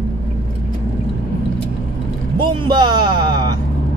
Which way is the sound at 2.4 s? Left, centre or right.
Centre.